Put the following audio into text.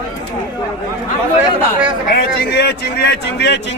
চিংড়ি, চিংড়ি, চিংড়ি, চিংড়ি।